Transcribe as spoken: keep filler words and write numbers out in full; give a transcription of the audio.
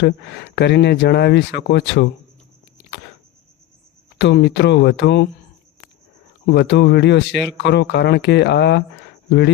કરીને જણાવી શકો છો. તો મિત્રો, વધુ વધુ વિડીયો શેર કરો, કારણ કે આ વિડીયો.